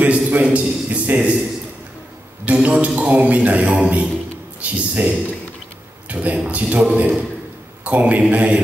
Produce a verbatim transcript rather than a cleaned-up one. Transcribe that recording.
Verse twenty, it says, "Do not call me Naomi," she said to them. She told them, "Call me Mara."